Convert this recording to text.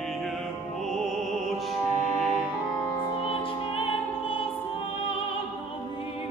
Очи? Зачем глаза даны?